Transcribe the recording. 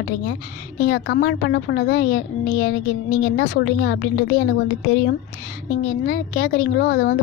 பண்ணுறீங்க. நீங்கள் கமெண்ட் பண்ண பண்ண தான் எனக்கு நீங்கள் என்ன சொல்கிறீங்க அப்படின்றது எனக்கு வந்து தெரியும். நீங்கள் என்ன கேட்குறீங்களோ அதை வந்து.